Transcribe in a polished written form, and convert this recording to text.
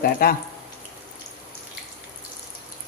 കേട്ടോ.